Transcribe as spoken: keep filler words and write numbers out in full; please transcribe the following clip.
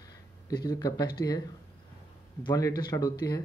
इसकी जो कैपेसिटी है one litre start होती है।